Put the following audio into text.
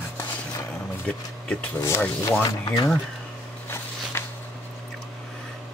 Let me get to the right one here.